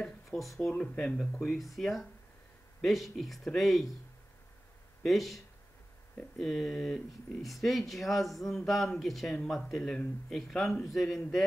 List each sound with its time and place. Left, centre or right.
0.3 s speech: centre
1.5 s speech: centre
5.0 s speech: centre